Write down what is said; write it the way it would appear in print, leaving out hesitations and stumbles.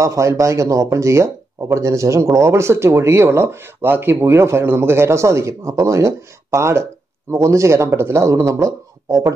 ആ file bank ഒന്ന് open ചെയ്യുക. ഓപ്പൺ ചെയ്തതിന് ശേഷം ഗ്ലോബൽ സെറ്റ് ഒഴികെയുള്ള ബാക്കി മുഴുവൻ ഫയലുകൾ നമുക്ക് കയറ്റാൻ സാധിക്കും. അപ്പം അതിന് പാട് നമുക്കൊന്നിച്ച് കയറ്റാൻ പറ്റത്തില്ല. അതുകൊണ്ട് നമ്മൾ ഓപ്പൺ.